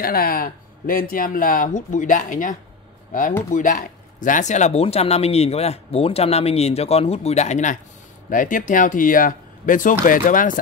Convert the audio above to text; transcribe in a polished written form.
Sẽ là lên cho em là hút bụi đại nhá. Đấy, hút bụi đại. Giá sẽ là 450.000 các bác nhá. 450.000 cho con hút bụi đại như này. Đấy, tiếp theo thì bên shop về cho bác.